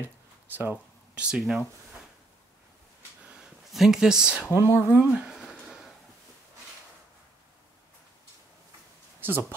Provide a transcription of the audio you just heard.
So, just so you know. I think this one more room. This is a